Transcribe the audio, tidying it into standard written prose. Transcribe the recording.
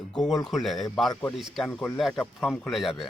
Google খুলে এই barcode scan করলে একটা ফর্ম খুলে যাবে।